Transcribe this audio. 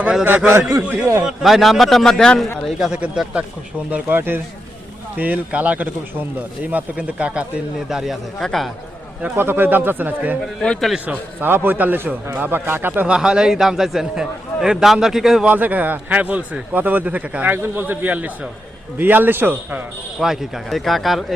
এই তো দেখুন ভাই, নাম্বার টাম্বার দেন। আর এই কাছে কিন্তু একটা খুব সুন্দর কোয়ালিটির তিল, কালার করে খুব সুন্দর। এই মাত্র কিন্তু কাকা তিল নিয়ে দাঁড়িয়ে আছে। কাকা, এটা কত করে দাম চাচ্ছেন আজকে? 4500। চাওয়া 4500। বাবা, কাকা তো ভালোই দাম চাইছেন। এর দাম দর কি কিছু বলছে কাকা? হ্যাঁ, বলছে। কত বলতেছে কাকা? একজন বলছে 4200। 4200? হ্যাঁ। কয় কি কাকা? এই কাকার।